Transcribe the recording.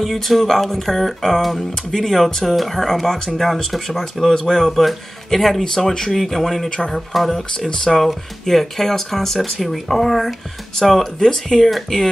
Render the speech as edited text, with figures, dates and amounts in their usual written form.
YouTube, I'll link her video to her unboxing down in the description box below as well. But it had me so intrigued and wanting to try her products. And so yeah, Khaos Concepts, here we are. So this here